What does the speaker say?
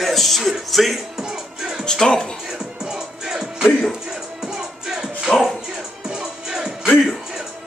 That shit, V. Stomp 'em. Beat 'em. Stomp 'em. Beat 'em.